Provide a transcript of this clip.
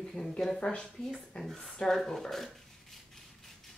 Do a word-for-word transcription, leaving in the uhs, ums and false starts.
You can get a fresh piece and start over.